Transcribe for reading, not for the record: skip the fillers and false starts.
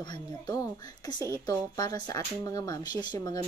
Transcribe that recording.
Nyo to. Kasi ito, para sa ating mga mamshis, yung mga